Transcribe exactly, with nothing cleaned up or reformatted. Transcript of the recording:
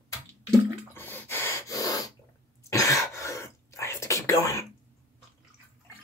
I have to keep going.